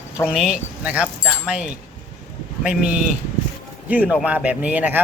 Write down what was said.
ตรงนี้นะครับจะไม่มี ยื่นออกมาแบบนี้นะครับ